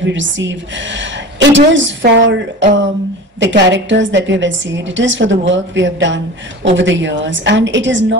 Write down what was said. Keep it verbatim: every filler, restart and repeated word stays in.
We receive. It is for um, the characters that we have essayed, it is for the work we have done over the years, and it is not.